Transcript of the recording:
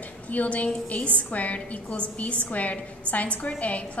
Yielding a squared equals b squared sine squared A plus